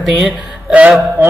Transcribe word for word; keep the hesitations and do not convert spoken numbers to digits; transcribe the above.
हैं।